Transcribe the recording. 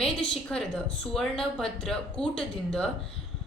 ಶಿಖರದ ಸುವರ್ಣಭದ್ರ ಕೂಟದಿಂದ.